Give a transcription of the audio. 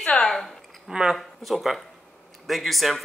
Meh, it's okay. Thank you, Sam, for